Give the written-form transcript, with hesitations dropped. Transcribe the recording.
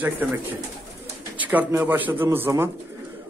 Demek ki. Çıkartmaya başladığımız zaman.